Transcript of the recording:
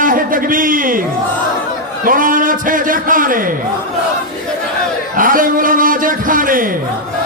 তাকবীর। কোরআন আছে যেখানে, আলেম ওলামা যেখানে।